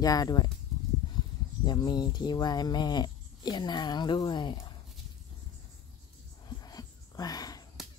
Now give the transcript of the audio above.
ย่าด้วย เดี๋ยวมีที่ไหว้แม่ย่านางด้วย